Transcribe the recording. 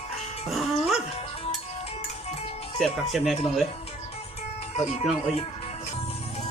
แซ่บคักแซ่บแน่พี่น้องเอ้ย เอาอีกพี่น้องเอาอีก